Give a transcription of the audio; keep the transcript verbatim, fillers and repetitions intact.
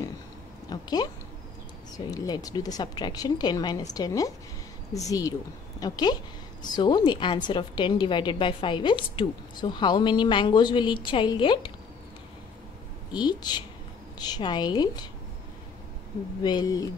Okay, so let's do the subtraction. ten minus ten is zero. Okay, so the answer of ten divided by five is two. So how many mangoes will each child get? Each child will